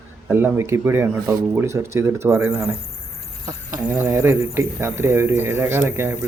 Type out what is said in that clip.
എല്ലാം വിക്കിപീഡിയയാണ് കേട്ടോ, ഗൂഗിളിൽ സെർച്ച് ചെയ്തെടുത്ത് പറയുന്നതാണ്. അങ്ങനെ നേരെ ഇരുട്ടി രാത്രി ഒരു 7:15 ആയപ്പോഴത്തേക്കും.